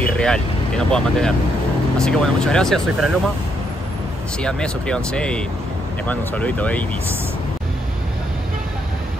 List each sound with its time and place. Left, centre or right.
0.0 s speech: centre
4.4 s speech: centre